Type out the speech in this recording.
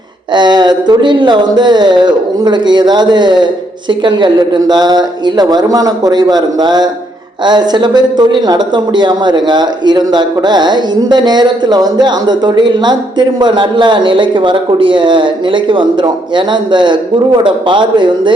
தொழிலில் வந்து உங்களுக்கு ஏதாவது சிக்கல்கள் இருந்தால், இல்லை வருமானம் குறைவாக இருந்தால், சில பேர் தொழில் நடத்த முடியாமல் இருந்தால் கூட இந்த நேரத்தில் வந்து அந்த தொழில்லாம் திரும்ப நல்ல நிலைக்கு வரக்கூடிய நிலைக்கு வந்துடும். ஏன்னா இந்த குருவோட பார்வை வந்து.